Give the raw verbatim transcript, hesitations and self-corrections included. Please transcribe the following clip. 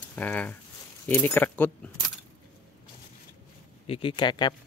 Nah, ini kerekut. Iki kekep.